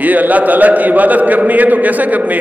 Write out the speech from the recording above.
ये अल्लाह ताला की इबादत करनी है तो कैसे करनी?